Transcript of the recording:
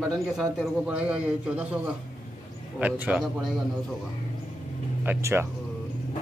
Button के साथ तेरे को पड़ेगा ये 1400 का। अच्छा। पड़ेगा 900 का। अच्छा।